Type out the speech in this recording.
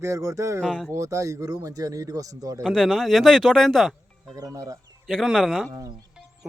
కొడితే పూత ఇగురు మంచిగా నీట్గా వస్తుంది తోట. అంతేనా? ఎంత ఈ తోట ఎంత? ఎకరన్నర. ఎకరన్నరనా? ఆ.